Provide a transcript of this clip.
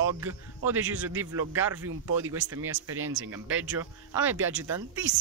Ho deciso di vloggarvi un po' di questa mia esperienza in campeggio. A me piace tantissimo.